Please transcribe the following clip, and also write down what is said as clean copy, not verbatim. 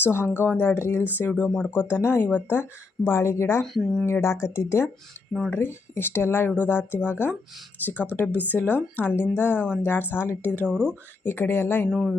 So ಹಂಗೆ ಒಂದೆರಡು reels video ಮಾಡ್ಕೋತನ ಇವತ್ತು ಬಾಳೆ ಗಿಡ ಇಡಾಕತ್ತಿದ್ದೆ ನೋಡಿರಿ. ಇಷ್ಟೆಲ್ಲ ಇಡೋದಾತು ಇವಾಗ. ಸಿಕ್ಕಾಪಟ್ಟೆ ಬಿಸಿಲು. ಅಲ್ಲಿಂದ ಒಂದೆರಡು ಸಾಲು ಇಟ್ಟಿದ್ರು ಅವರು, ಈ ಕಡೆ ಎಲ್ಲ ಇನ್ನೂ.